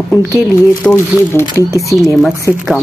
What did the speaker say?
उनके लिए तो ये बूटी किसी नेमत से कम।